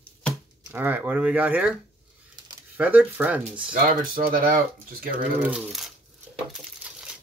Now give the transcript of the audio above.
All right, what do we got here? Feathered Friends. Garbage, throw that out. Just get rid of it.